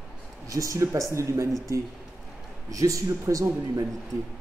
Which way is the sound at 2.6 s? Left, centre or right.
Right.